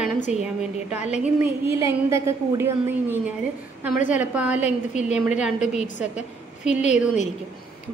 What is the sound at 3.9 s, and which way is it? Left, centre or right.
Speech, left.